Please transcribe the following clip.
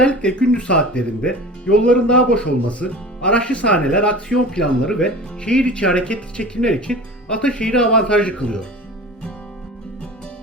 Özellikle gündüz saatlerinde yolların daha boş olması, araçlı sahneler, aksiyon planları ve şehir içi hareketli çekimler için Ataşehir'i avantajlı kılıyor.